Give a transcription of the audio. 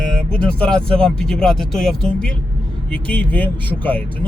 Будемо старатися вам підібрати той автомобіль, який ви шукаєте.